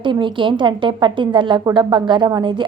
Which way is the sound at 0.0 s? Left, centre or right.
Right.